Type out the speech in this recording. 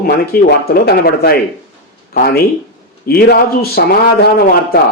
మనకి వార్తలు కనబడతాయి. కానీ ఈరోజు సమాధాన వార్త.